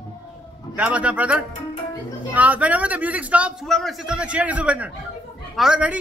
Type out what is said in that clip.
That was my brother. Whenever the music stops, whoever sits on the chair is the winner. All right, ready?